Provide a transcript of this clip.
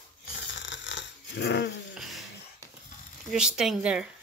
You're staying there.